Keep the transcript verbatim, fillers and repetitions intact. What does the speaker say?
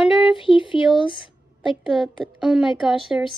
Wonder if he feels like the, the oh my gosh, there's